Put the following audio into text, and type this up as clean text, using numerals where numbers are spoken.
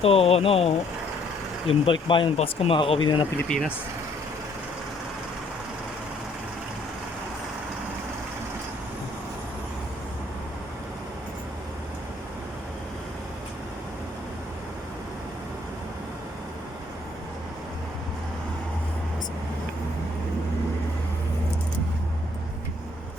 Ito, ano, yung balikbayan box ko, makakauwi na ng Pilipinas.